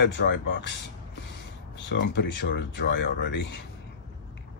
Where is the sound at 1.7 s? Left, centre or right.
Left.